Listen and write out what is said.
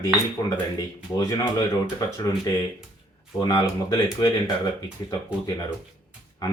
దేనికి ఉండదండి. భోజనంలో రోటి పచ్చడి ఉంటే ఓ 4 ముద్దలు ఎక్కువే తింటారు తప్పించి తక్కువ తినరు.